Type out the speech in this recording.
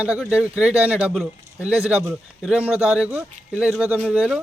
Credit అయిన డబ్బులు, LIC డబ్బులు 23వ తారీఖు ఇలా 29,000.